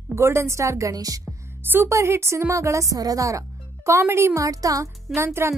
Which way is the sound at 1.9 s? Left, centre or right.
Right.